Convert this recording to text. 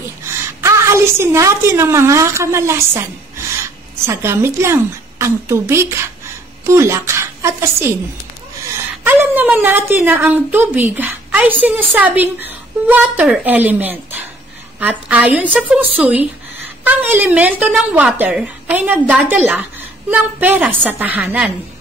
Aalisin natin ang mga kamalasan sa gamit lang ang tubig, bulak at asin. Alam naman natin na ang tubig ay sinasabing water element. At ayon sa Feng Shui, ang elemento ng water ay nagdadala ng pera sa tahanan.